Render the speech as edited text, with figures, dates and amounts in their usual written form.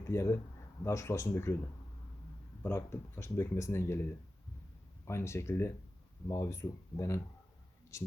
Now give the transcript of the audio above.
Yerde daha çok saçım dökülüyordu. Bıraktım, saçın dökülmesini engelledi. Aynı şekilde mavi su denen içinde.